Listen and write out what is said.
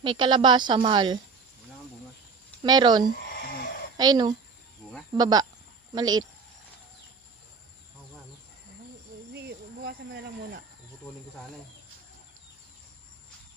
May kalabasa, mahal. Wala kang bunga. Meron. Ayun oh. Bunga? Baba. Maliit. Oo nga, no? Hindi, buwasan mo na lang muna. Puputulin ko sana eh.